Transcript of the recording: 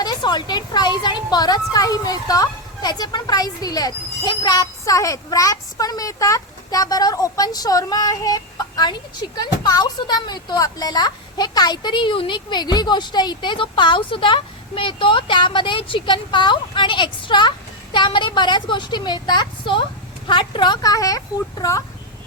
Salted fries आणि बरंच काही मिळतं, त्याचे पण प्राइस दिले आहेत. हे रॅप्स आहेत, रॅप्स पण मिळतात. त्याबरोबर ओपन शोरमा आहे आणि चिकन पाव सुद्धा मिळतो आपल्याला. हे काहीतरी युनिक वेगळी गोष्ट आहे. इथे जो पाव सुद्धा मिळतो, त्यामध्ये चिकन पाव आणि एक्स्ट्रा त्यामध्ये बऱ्याच गोष्टी मिळतात. सो हा ट्रक आहे, फूड ट्रक.